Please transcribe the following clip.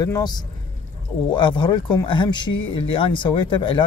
بالنص واظهر لكم اهم شيء اللي أنا سويته بعلاج.